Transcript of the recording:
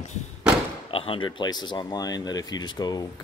100 places online that if you just go